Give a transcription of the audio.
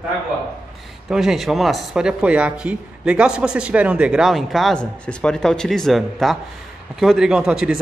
Agora. Então, gente, vamos lá. Vocês podem apoiar aqui. Legal se vocês tiverem um degrau em casa, vocês podem estar utilizando, tá? Aqui o Rodrigão tá utilizando.